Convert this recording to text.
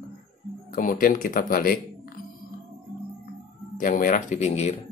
Kemudian kita balik yang merah di pinggir.